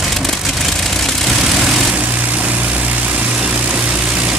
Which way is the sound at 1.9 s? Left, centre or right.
Right.